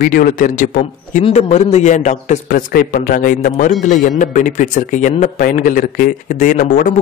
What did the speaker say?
வீடியோவில் தெரிஞ்சுப்போம். இந்த மருந்து ஏன் டாக்டர்ஸ் பிரெஸ்கிரைப் பண்றாங்க, இந்த மருந்துல என்ன பெனிஃபிட்ஸ் இருக்கு, என்ன பயன்கள் இருக்கு, இது நம்ம உடம்பு